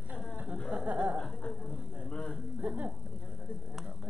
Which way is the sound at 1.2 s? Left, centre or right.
Centre.